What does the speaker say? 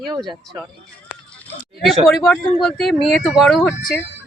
যাচ্ছে অনেক। পরিবর্তন বলতে মেয়ে তো বড় হচ্ছে।